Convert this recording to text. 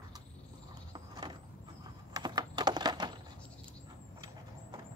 (no speech)